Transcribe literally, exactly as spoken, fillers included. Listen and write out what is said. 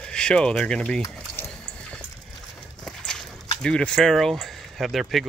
Show. They're gonna be due to farrow, have their pig.